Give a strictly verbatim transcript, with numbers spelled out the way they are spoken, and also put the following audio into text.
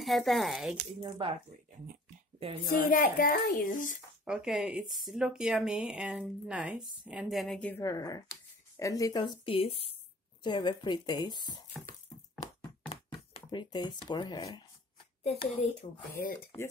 Her bag. In your bag. Wait a minute. There you are. See that, guys? Okay, it's look yummy and nice. And then I give her a little piece to have a pre-taste. Pre-taste for her. Just a little bit. Yes.